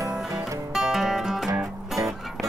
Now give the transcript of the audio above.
(no speech)